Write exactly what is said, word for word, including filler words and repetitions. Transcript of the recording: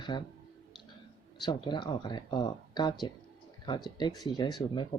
ครับ สองตัวล่างออกอะไรออกเก้าเจ็ดเก้าเจ็ดเลขสี่กับเลขศูนย์ไม่พบ